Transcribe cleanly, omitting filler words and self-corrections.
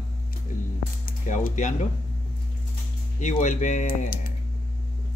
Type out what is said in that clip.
Queda booteando y vuelve.